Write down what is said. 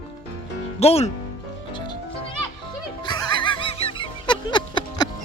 Goal!